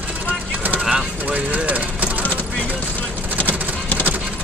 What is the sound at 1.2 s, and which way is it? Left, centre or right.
Vehicle, right.